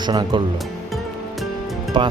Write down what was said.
ঘোষণা করল।